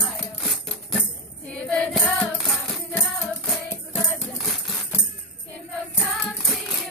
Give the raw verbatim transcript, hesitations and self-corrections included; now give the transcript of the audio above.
Thibodeau, Fontenot, Place Pleasant. Kinfolks come see.